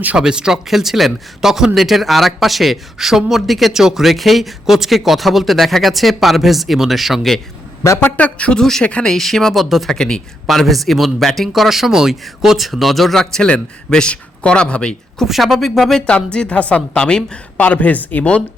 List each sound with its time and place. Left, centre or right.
0.2 s a man's voice: centre
8.1 s speech: left
8.8 s speech: left
9.0 s a man's voice: centre
9.9 s speech: centre
10.4 s a man's voice: centre
13.5 s speech: left
15.3 s a man's voice: centre
16.0 s speech: centre
17.6 s speech: left